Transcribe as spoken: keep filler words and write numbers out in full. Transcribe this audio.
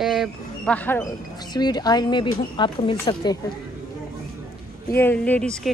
बाहर स्वीट आइल में भी आपको मिल सकते हैं। ये लेडीज़ के।